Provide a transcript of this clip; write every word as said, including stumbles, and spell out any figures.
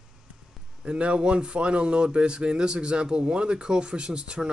And now one final note, basically in this example, one of the coefficients turned